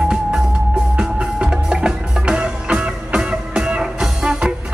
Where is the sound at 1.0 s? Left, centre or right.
Centre.